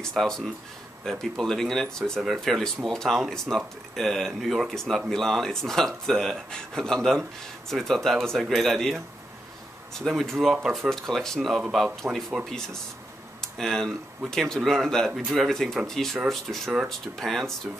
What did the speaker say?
6,000 people living in it, so it's a very fairly small town. It's not New York, it's not Milan, it's not London. So we thought that was a great idea. So then we drew up our first collection of about 24 pieces. And we came to learn that we drew everything from t-shirts to shirts to pants to